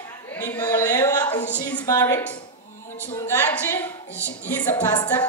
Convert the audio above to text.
Nimeolewa. She's married. Mchungaji. He's a pastor.